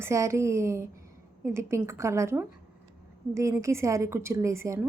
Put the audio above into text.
శారీ ఇది pink colour, దీనికి శారీ కుచ్చిళ్ళు వేసాను.